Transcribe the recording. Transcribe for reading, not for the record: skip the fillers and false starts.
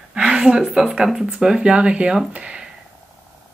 Also ist das Ganze 12 Jahre her.